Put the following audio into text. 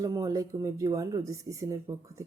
আসসালামু আলাইকুম everyone, Rosie's কিচেনের পক্ষ থেকে।